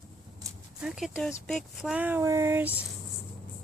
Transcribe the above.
Look at those big flowers.